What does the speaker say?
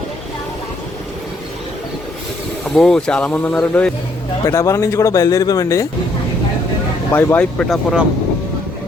అబ్బో చాలా మంది ఉన్నారండి. పిఠాపురం నుంచి కూడా బయలుదేరిపోయామండి. Bye bye Pithapuram.